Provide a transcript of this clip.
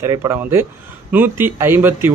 திரைப்படம் வந்து 150.